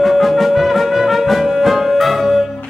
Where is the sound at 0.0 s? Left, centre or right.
Centre.